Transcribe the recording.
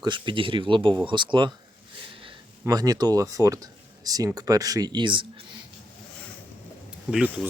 Також підігрів лобового скла, магнітола Ford Sync перший із Bluetooth.